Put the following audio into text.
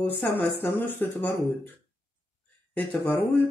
Самое основное, что это воруют. Это воруют.